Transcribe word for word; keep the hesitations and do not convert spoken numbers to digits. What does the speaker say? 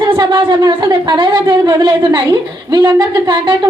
సభా సమావేశాలు రేపు పదహైదవ తేదీ మొదలవుతున్నాయి. వీళ్ళందరికీ కాంటాక్ట్.